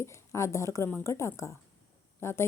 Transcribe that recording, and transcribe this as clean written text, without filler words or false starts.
आधार क्रमांक टाका. आता.